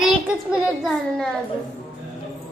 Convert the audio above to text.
एकच मिनिट झालं नाही अजून.